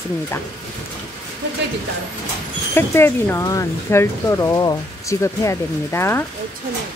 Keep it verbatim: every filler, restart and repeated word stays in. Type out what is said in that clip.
습니다. 택배비 따로. 택배비는 별도로 지급해야 됩니다. 오천 원.